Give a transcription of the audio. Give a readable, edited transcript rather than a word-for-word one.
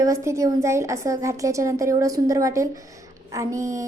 व्यवस्थित येऊन जाईल. असं घातल्याच्या नंतर एवढं सुंदर वाटेल. आणि.